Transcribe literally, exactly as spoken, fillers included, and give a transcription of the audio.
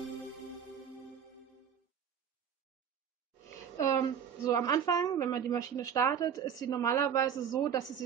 Ähm, so am Anfang, wenn man die Maschine startet, ist sie normalerweise so, dass sie